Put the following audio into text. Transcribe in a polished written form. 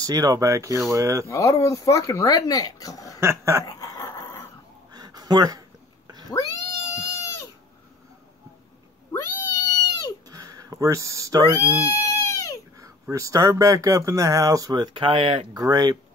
Cito back here with Ottawa the fucking redneck. We're starting back up in the house with Kayak Grape.